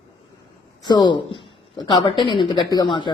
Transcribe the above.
So కాబట్టి నేను ఇంత గట్టిగా మాట్లాడుతున్నాను.